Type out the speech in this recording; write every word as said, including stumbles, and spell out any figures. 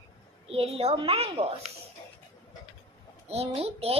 Yellow mangoes. Amy, take.